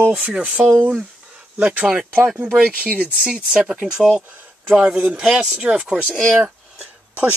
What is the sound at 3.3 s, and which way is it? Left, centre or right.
Speech, centre.